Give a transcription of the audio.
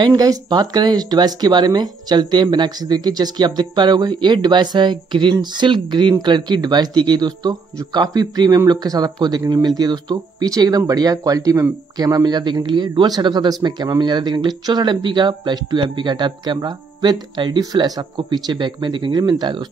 And guys बात करें इस डिवाइस के बारे में, चलते हैं बिना किसी तरीके। जैसे कि आप देख पा रहे होंगे ये डिवाइस है green, silk green colour की डिवाइस दी गई दोस्तों, जो काफी प्रीमियम लुक के साथ आपको देखने को मिलती है दोस्तों। पीछे एकदम बढ़िया क्वालिटी में कैमरा मिल जाता है देखने के लिए, डुअल सेटअप साथ इसमें कैमरा मिल जाता है देखने के लिए। 64 MP का प्लस 2 MP का depth camera with LED flash आपको पीछे बैक में देखने के लिए मिलता है दोस्तों।